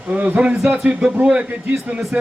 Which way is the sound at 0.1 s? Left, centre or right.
Right.